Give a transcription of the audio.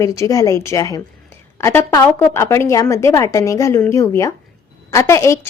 मिरची घालायची आहे. आता पाव कप आपण यामध्ये वाटाणे घालून घेऊया. आता एक